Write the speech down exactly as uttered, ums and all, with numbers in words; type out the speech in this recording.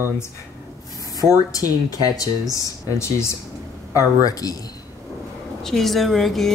Owns fourteen catches, and she's a rookie. She's a rookie.